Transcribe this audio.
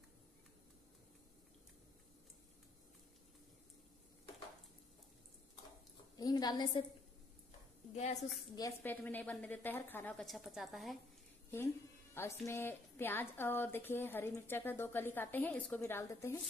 हींग डालने से गैस पेट में नहीं बनने देता है, खाना को अच्छा पचाता है हींग। और इसमें प्याज और देखिए हरी मिर्चा का 2 कली काटे हैं, इसको भी डाल देते हैं।